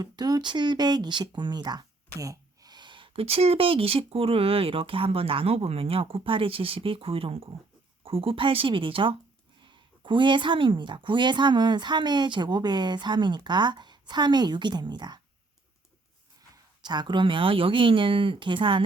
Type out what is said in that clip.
루트 729입니다. 예. 그 729를 이렇게 한번 나눠보면요. 9, 8, 2 72, 9, 1, 9, 9, 9, 81이죠. 9의 3입니다. 9의 3은 3의 제곱의 3이니까 3의 6이 됩니다. 자, 그러면 여기 있는 계산을